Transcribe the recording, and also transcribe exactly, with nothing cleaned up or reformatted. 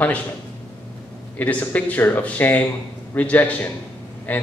Punishment. It is a picture of shame, rejection, and